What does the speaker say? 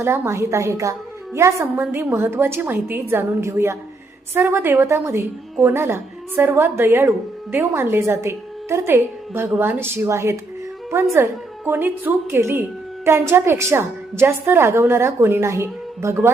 माहीत आहे का? या संबंधी महत्वाची माहिती जाणून घेऊया. सर्व देवतामध्ये कोणाला सर्वात दयाळू देव मानले जाते? तर ते भगवान शिव आहेत. पण जर कोणी चूक केली, त्यांच्यापेक्षा जास्त रागवणारा कोणी नाही. भगवान.